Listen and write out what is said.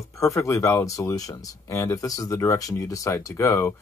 Perfectly valid solutions, and if this is the direction you decide to go,